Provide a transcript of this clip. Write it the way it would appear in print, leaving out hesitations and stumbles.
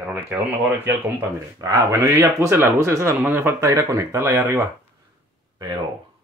Pero le quedó mejor aquí al compa, miren. Ah, bueno, yo ya puse las luces esas, nomás me falta ir a conectarla allá arriba. Pero.